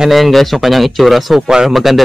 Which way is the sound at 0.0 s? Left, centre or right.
Centre.